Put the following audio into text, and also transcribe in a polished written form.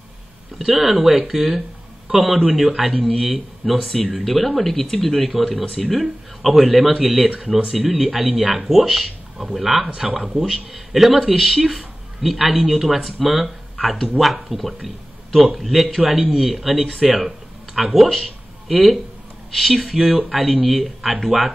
Mentnan la nou wè ke kòman done yo alinye nan yon selil. Depandaman de ki tip de done ki antre nan yon selil, w ap wè lè m antre lèt nan yon selil, li alinye a goch, w ap wè la, sa yo a goch. E lè m antre chif, li alinye otomatikman a dwat pou kont li. Donk, lèt yo alinye an Excel a goch e chif yo yo alinye a dwat.